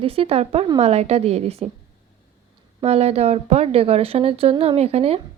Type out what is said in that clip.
দিছি, তারপর মালাইটা দিয়ে দিছি। মালাই দেওয়ার পর ডেকোরেশনের জন্য আমি এখানে